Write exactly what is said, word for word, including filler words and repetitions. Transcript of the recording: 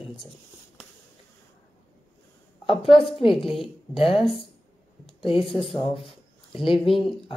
Answer. Approximately dash species of living.